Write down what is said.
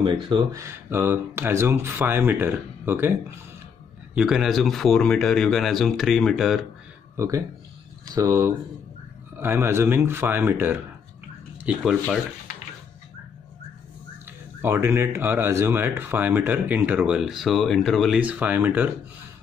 Make. So assume 5 meter. Okay, you can assume 4 meter, you can assume 3 meter. Okay, so I'm assuming 5 meter equal part. Ordinate are assumed at 5 meter interval. So interval is 5 meter.